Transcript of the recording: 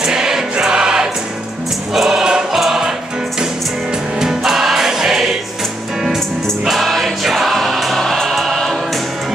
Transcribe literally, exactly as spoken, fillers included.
Can't drive or park. I hate my job.